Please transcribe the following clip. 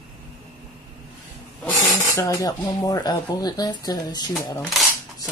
Okay, so I got one more bullet left to shoot at him. So.